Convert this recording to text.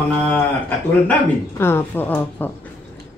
Mga katulad namin. Opo, opo.